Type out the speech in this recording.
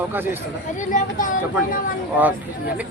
అవకాశం ఇస్తుందా చెప్పండి? ఓకే. ఇవన్నీ.